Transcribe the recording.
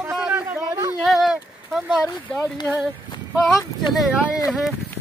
हमारी गाड़ी है, हमारी गाड़ी है, हम चले आए हैं।